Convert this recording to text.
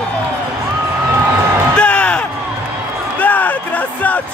Да! Да, красавчик!